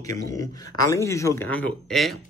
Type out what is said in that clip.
Pokémon. Além de jogável, é